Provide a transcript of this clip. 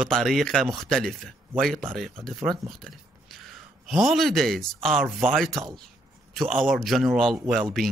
بطريقة مختلفة، way طريقة، different مختلف. Holidays are vital to our general well-being.